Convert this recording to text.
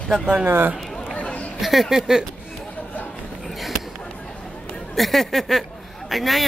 たかな。あれ、なんや。